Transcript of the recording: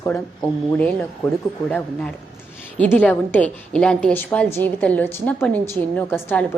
ఓ 3 ఏళ్ల కొడుకు కూడా ఉన్నాడు. ఇదిలా ఉంటే ఇలాంటి యశ్పాల్ జీవితంలో చిన్నప్పటి నుంచి ఎన్నో కష్టాలు.